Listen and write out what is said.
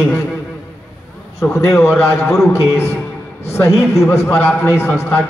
सुखदेव और राजगुरु के इस शहीद दिवस पर आपने इस संस्था।